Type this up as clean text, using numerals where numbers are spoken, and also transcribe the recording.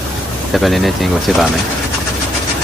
စပလင်နဲ့ချင်းကိုခြစ်ပါမယ်။